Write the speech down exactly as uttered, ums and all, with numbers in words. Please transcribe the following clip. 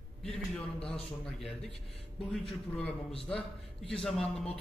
Bir videonun daha sonuna geldik. Bugünkü programımızda iki zamanlı motor